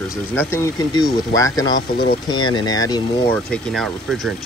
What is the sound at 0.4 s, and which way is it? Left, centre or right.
Speech, centre.